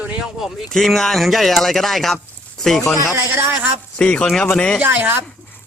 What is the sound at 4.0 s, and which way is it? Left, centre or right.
Speech, centre.